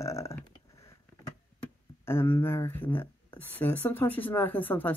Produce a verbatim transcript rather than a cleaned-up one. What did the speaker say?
An American singer. Sometimes she's American, sometimes